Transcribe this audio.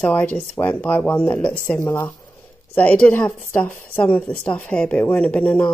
So I just went by one that looked similar. So it did have the stuff, some of the stuff here, but it wouldn't have been enough.